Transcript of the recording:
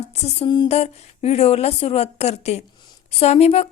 सुंदर व्हिडिओला सुरुवात करते. स्वामी.